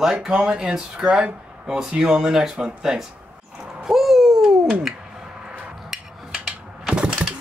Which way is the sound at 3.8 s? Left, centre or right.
Centre.